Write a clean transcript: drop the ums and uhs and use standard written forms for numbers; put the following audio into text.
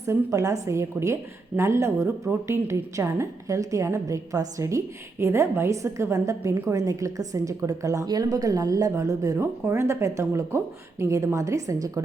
சிம்பிளாக செய்யக்கூடிய நல்ல ஒரு ப்ரோட்டீன் ரிச்சான ஹெல்த்தியான பிரேக்ஃபாஸ்ட் ரெடி. இதை வயசுக்கு வந்த பெண் குழந்தைகளுக்கு செஞ்சு கொடுக்கலாம். எலும்புகள் நல்ல வலுப்பெறும். குழந்தை பெற்றவங்களுக்கும் நீங்கள் இது மாதிரி செஞ்சு கொடுக்கலாம்.